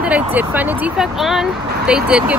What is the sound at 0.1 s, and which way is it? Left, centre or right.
Speech, centre.